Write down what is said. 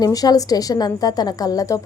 నిమిషాలు స్టేషన్ అంతా తన కళ్ళతో.